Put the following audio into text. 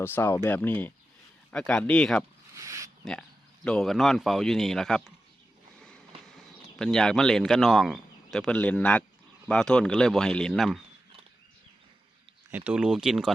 เช้าๆแบบนี้ อากาศดีครับ เนี่ย โดก็นอนเฝ้าอยู่นี่แหละครับ เพิ่นอยากมาเล่นกับน้อง แต่เพิ่นเล่นหนักบ่าวโทนก็เลยบ่ให้เล่นนำ ให้ตูลูกินก่อน